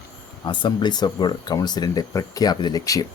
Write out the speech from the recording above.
Assemblies of God കൗൺസിലിൻ്റെ പ്രഖ്യാപിത ലക്ഷ്യം.